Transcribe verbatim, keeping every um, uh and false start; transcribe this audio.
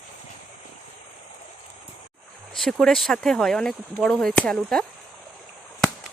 শিকড়ের সাথে হয়, অনেক বড় হয়েছে আলুটা।